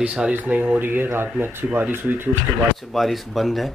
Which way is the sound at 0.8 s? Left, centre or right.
Right.